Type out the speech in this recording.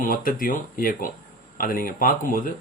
மொத்தத்தையும் இயக்கும். அதை நீங்கள் பார்க்கும்போது.